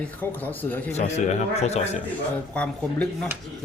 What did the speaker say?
เขาสอเสือใช่ไหม สอเสือครับโค้ดสอเสือ ความคมลึกเนาะ